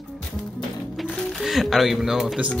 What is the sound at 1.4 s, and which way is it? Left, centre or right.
Speech, centre.